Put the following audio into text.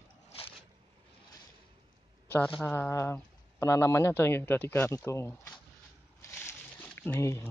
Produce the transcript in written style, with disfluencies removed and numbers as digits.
Cara penanamannya ada yang sudah digantung. Nih.